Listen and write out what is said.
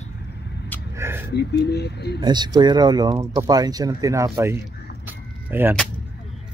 Pilipino yata yun. Ay, si Kuya Rolo, magpapain siya ng tinapay. Ayan.